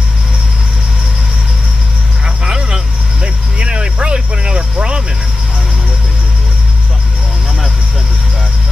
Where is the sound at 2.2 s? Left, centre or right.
Right.